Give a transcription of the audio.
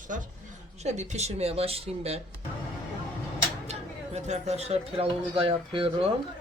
Şöyle bir pişirmeye başlayayım ben. Evet arkadaşlar, pilavımı da yapıyorum.